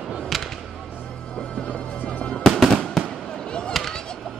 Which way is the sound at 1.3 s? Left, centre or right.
Left.